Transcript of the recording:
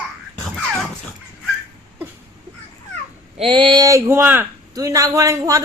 এই ঘুমা, তুই না ঘুমালে আমি ঘুমাতে।